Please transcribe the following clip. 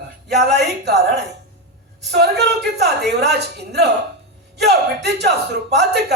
यालाही कारण आहे. स्वर्गलोकीचा देवराज इंद्र या विटेच्या स्वरूपात.